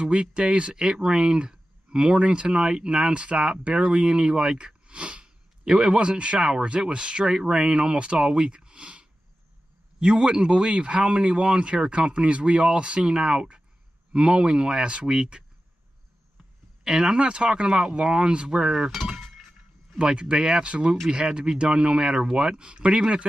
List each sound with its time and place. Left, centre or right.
0.0 s speech: right
3.1 s speech: right
3.8 s speech: right
5.2 s a sound: right
5.9 s speech: right
10.0 s speech: right
13.1 s speech: right
16.8 s speech: right
18.7 s cowbell: centre
20.0 s speech: right
20.6 s speech: right
22.6 s speech: right